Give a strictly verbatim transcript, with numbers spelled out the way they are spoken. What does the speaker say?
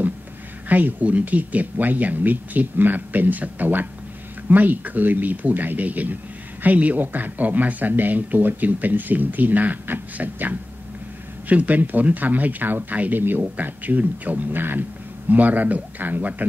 ให้หุ่นที่เก็บไว้อย่างมิดชิดมาเป็นศตวรรษ ไม่เคยมีผู้ใดได้เห็นให้มีโอกาสออกมาแสดงตัวจึงเป็นสิ่งที่น่าอัศจรรย์ ซึ่งเป็นผลทำให้ชาวไทยได้มีโอกาสชื่นชมงานมรดกทางวัฒน